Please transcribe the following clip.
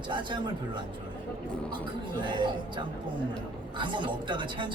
짜장을 별로 안 좋아해요. 아, 그래요? 네, 짬뽕을 한번 먹다가 체한.